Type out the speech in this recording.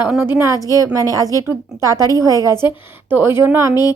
অন্যদিন আজকে মানে আজকে একটু তাড়াতাড়ি হয়ে গেছে, তো ওই জন্য আমি।